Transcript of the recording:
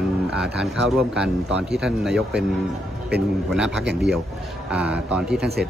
ทานข้าวร่วมกันตอนที่ท่านนายกเป็นหัวหน้าพรรคอย่างเดียว ตอนที่ท่านเศรษ